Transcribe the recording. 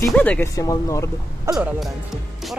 Si vede che siamo al nord. Allora Lorenzo, ora